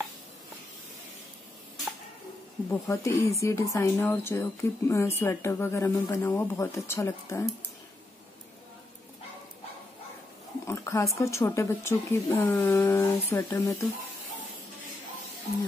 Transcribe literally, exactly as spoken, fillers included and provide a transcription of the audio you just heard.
बहुत ही easy design है और जो कि स्वेटर वगैरह में बना हुआ बहुत अच्छा लगता है, और ख़ासकर छोटे बच्चों की स्वेटर में तो।